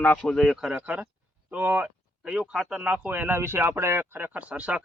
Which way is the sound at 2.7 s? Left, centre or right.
Right.